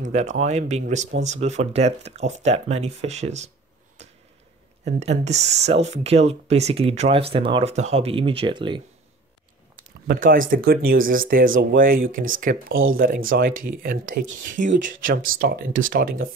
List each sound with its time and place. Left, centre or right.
0.0 s speech: right
4.8 s speech: right
10.0 s speech: right